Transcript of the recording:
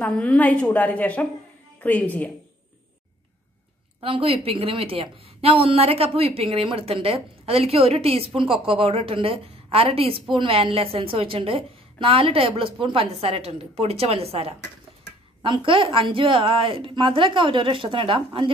നന്നായി ചൂടാറിയ ശേഷം ക്രീം ചെയ്യാം. നമുക്ക് വിപ്പിംഗ് ക്രീം ചെയ്യാം. ഞാൻ 1.5 cup whipping cream എടുത്തിട്ടുണ്ട്. അതിലേക്ക് 1 teaspoon cocoa powder ഇട്ടിട്ടുണ്ട്. 1/2 teaspoon vanilla essence ഒഴിച്ചിട്ടുണ്ട്. 4 ടേബിൾ സ്പൂൺ പഞ്ചസാര ഇട്ടിട്ടുണ്ട്, പൊടിച്ച പഞ്ചസാര. നമുക്ക് 5 മധുരമൊക്കെ അവരവരുടെ ഇഷ്ടത്തിന് ഇടാം. 5.